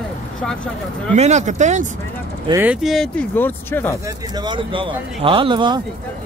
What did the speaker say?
Մենակը տենց։ Էդի գործ չեղավ։ Էդի լվալու գավառ։ Հա, լվա։